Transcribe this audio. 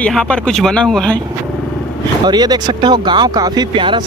यहाँ पर कुछ बना हुआ है। और ये देख सकते हो गांव काफ़ी प्यारा।